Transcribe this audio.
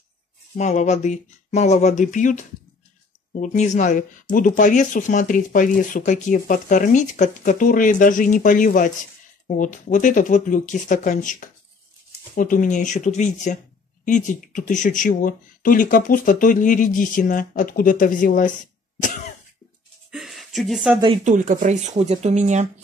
Мало воды. Мало воды пьют. Вот не знаю. Буду по весу смотреть, по весу, какие подкормить, которые даже не поливать. Вот. Вот этот вот легкий стаканчик. Вот у меня еще тут, видите? Видите, тут еще чего. То ли капуста, то ли редисина откуда-то взялась. Чудеса да и только происходят у меня.